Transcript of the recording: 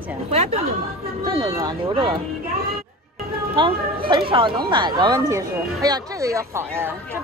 回家炖炖吧，炖炖吧，留着吧。好，很少能买着，问题是，哎呀，这个也好哎，这。